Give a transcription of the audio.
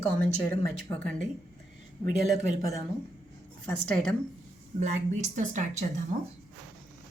Comment చేయడం మర్చిపోకండి. వీడియోలోకి వెళ్ళిపోదాము. First item black బీడ్స్తో start చేద్దాము.